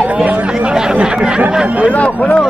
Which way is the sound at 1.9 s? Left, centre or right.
Left.